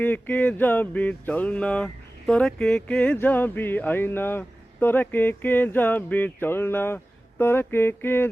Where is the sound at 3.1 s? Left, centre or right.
Left.